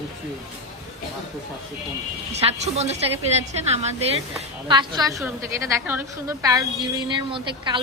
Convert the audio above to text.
মাত্র 750। 750 টাকা পেয়ে যাচ্ছেন আমাদের 5-6 শোরুম থেকে। এটা দেখেন, অনেক সুন্দর প্যারট গ্রিনের মধ্যে কালো।